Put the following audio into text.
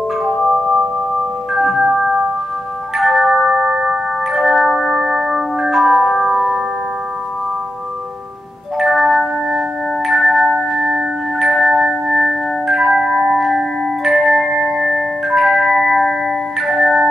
(no speech)